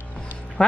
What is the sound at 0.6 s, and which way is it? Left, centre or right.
Speech, left.